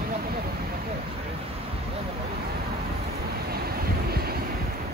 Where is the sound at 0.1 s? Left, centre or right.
Right.